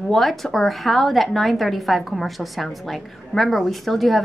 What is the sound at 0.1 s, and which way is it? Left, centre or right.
A woman's voice, centre.